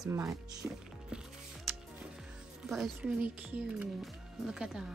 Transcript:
Much, but it's really cute. Look at that.